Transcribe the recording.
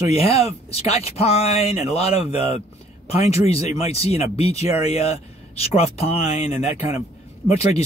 So you have Scotch pine and a lot of the pine trees that you might see in a beach area, scrub pine and that kind of, much like you